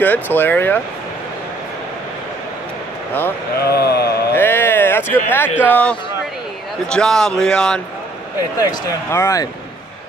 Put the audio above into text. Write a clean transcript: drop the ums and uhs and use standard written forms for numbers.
Good, Talaria. Oh. Hey, that's a good pack, though. Pretty. Good job, Leon. Hey, thanks, Dan. All right.